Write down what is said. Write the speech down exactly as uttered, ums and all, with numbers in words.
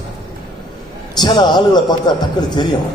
சில ஆளுகளை பார்த்தா டக்குன்னு தெரியும்.